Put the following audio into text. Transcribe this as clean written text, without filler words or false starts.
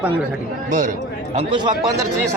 साठी. बरं, अंकुश वाघपांदरची.